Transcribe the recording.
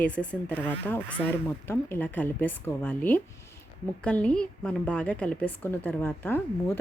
వేసేసిన తర్వాత ఒకసారి మొత్తం ఇలా కలిపేసుకోవాలి. ముక్కల్ని మనం బాగా కలిపేసుకున్న తర్వాత మూత